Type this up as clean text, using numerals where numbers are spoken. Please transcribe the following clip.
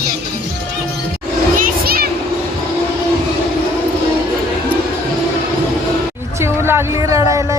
चिव लागली रडायला.